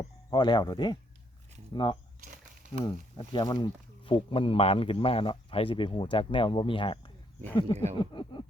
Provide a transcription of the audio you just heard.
พอแล้วโลดเด้ เนาะ อาเทียมันฟุกมันหมานขึ้นมาเนาะ ไผสิไปฮู้จักแนวมันบ่มีฮาก แม่นอยู่ครับผม